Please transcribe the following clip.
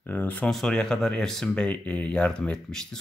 Son soruya kadar Ersin Bey yardım etmişti.